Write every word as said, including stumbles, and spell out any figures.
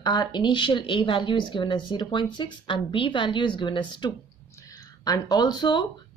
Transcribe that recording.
Our initial A value is given as zero point six and B value is given as two. And also